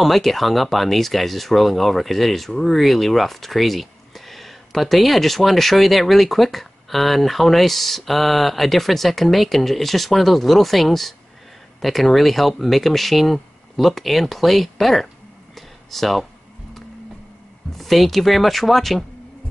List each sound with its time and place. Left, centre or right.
0.0 s speech: centre
15.5 s a sound: centre
17.7 s speech: centre